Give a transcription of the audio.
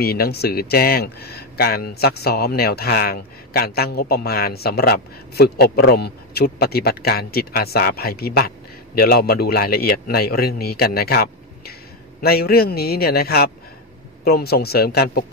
มีหนังสือแจ้งการซักซ้อมแนวทางการตั้งงบประมาณสำหรับฝึกอบรมชุดปฏิบัติการจิตอาสาภัยพิบัติเดี๋ยวเรามาดูรายละเอียดในเรื่องนี้กันนะครับ ในเรื่องนี้เนี่ยนะครับ กรมส่งเสริมการปก